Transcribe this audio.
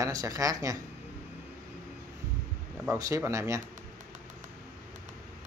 Nó sẽ khác nha. Bao ship anh em nha.